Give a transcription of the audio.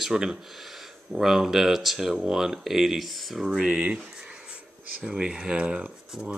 So we're going to round that to 183. So we have